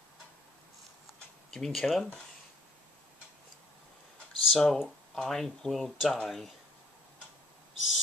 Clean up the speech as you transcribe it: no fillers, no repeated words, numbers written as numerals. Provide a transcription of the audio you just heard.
You mean kill him? So I will die.